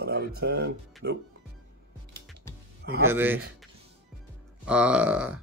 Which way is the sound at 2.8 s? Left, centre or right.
Right.